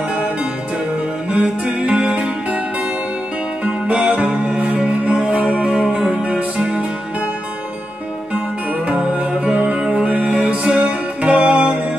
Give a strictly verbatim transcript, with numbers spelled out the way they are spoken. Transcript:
Eternity, but even more you see, forever isn't long.